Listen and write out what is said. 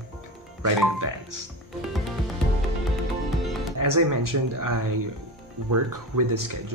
Right in advance. As I mentioned, I work with a schedule.